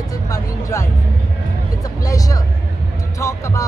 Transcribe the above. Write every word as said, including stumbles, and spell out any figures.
Marine Drive. It's a pleasure to talk about.